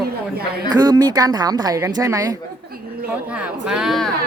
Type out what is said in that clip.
คือมีการถามไถ่กันใช่ไหม เขาถามว่า